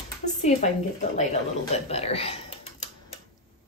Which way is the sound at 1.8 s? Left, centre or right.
Centre.